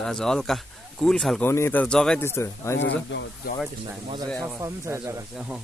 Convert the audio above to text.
आज हल्का कुल खालको हो नि, तर जग्गै त्यस्तो है। जग्गै त्यस्तो मजा सफा पनि छ जग्गा।